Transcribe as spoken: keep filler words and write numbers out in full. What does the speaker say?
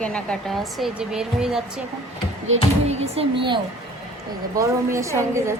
কেনাকাটা আছে। এই যে বের হয়ে যাচ্ছে এখন, রেডি হয়ে গেছে মেয়েও, এই যে বড় মেয়ের সঙ্গে যাচ্ছে।